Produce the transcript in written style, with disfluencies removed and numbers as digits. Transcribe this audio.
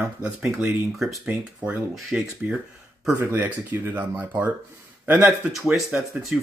That's Pink Lady and Cripps Pink for a little Shakespeare. Perfectly executed on my part. And that's the twist. That's the two